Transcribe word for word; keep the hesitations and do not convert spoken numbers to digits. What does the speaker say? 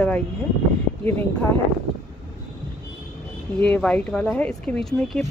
लगाई है। ये विंखा है, ये वाइट वाला है, इसके बीच में एक ये।